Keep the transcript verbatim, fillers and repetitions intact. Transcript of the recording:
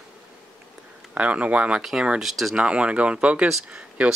I don't know why my camera just does not want to go in focus. You'll